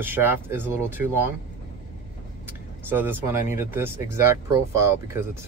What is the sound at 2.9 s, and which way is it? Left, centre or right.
Speech, centre.